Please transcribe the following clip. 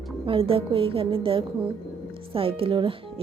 আর দেখো এখানে দেখো সাইকেল ওরা।